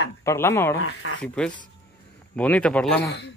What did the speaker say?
Parlama, ¿verdad? Ajá. Sí, pues. Bonita parlama.